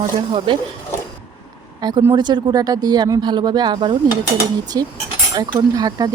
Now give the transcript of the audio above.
মজা হবে। এখন মরিচের গুঁড়াটা দিয়ে আমি ভালোভাবে আবারও নেড়ে চেড়ে নিচ্ছি। এখন ঢাকনা।